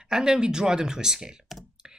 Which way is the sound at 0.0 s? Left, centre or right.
Centre.